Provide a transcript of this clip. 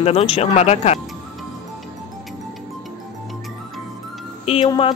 Ainda não tinha arrumado a casa. E uma